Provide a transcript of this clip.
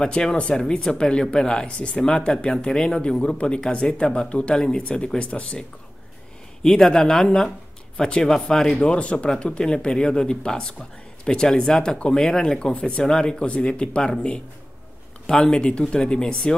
Facevano servizio per gli operai, sistemate al pianterreno di un gruppo di casette abbattute all'inizio di questo secolo. Ida Dananna faceva affari d'oro soprattutto nel periodo di Pasqua, specializzata com'era nel confezionare i cosiddetti parmi, palme di tutte le dimensioni.